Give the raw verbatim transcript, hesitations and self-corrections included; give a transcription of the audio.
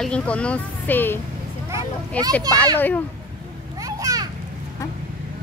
¿Alguien conoce este palo? Dijo. ¿Ah?